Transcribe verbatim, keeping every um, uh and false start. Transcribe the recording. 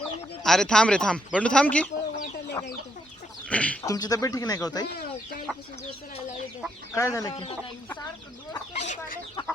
अरे थांब रे, थांब बंडू, थांब की. तुमची तब्येत ठीक नाही का हो ताई? काय झालं की?